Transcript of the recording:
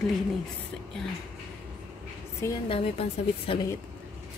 Linis. Ayan. See, ang dami pang sabit-sabit.